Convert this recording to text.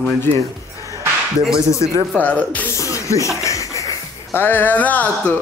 Amandinha, depois você se prepara. Aí, Renato!